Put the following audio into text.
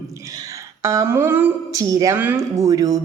അമും ചിരം ഗുരു.